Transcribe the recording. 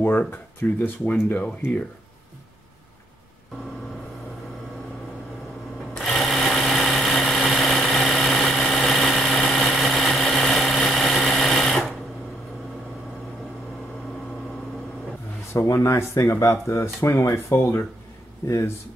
Work through this window here. So one nice thing about the Swingaway folder is